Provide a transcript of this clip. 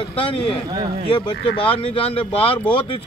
लगता नहीं है। ये बच्चे बाहर नहीं जानते, बाहर बहुत।